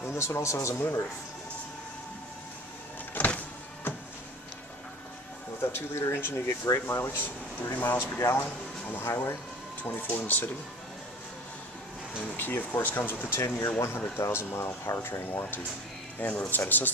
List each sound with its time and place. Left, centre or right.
0.0 s speech: left
0.7 s speech: left
3.2 s power windows: left
5.6 s speech: left
7.7 s speech: left
8.0 s speech: left
9.9 s speech: left
12.4 s speech: left
13.3 s speech: left
14.1 s speech: left
16.2 s speech: left